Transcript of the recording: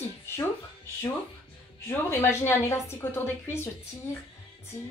J'ouvre, j'ouvre, j'ouvre. Imaginez un élastique autour des cuisses. Je tire, tire.